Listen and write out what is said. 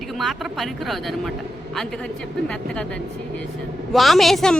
మాత్రం పనికిరాదు అనమాట. అందుకని చెప్పి మెత్తగా దంచి వేసాను. వాము వేసాం.